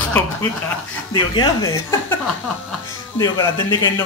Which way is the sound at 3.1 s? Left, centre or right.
Centre.